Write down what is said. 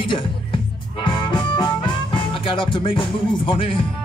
I got up to make a move, honey.